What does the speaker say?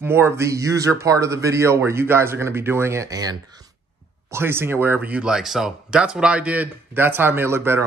more of the user part of the video where you guys are going to be doing it and placing it wherever you'd like. So that's what I did. That's how I made it look better.